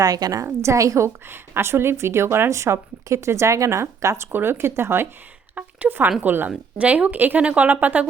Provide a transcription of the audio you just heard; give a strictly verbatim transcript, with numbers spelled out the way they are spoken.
জায়গা না। যাই হোক, আসলে ভিডিও করার সব ক্ষেত্রে জায়গা না, কাজ করেও খেতে হয়। একটু ফান করলাম। যাই হোক, এখানে কলা পাতা।